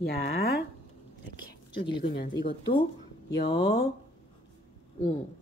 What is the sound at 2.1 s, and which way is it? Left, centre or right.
Speech, left.